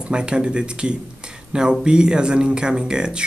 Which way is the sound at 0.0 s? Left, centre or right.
Centre.